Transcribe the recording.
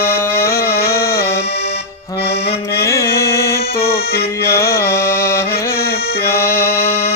हमने तो किया है प्यार।